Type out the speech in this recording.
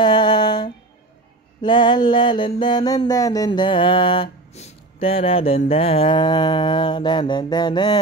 La la la la la la la la. Da da da da da da da.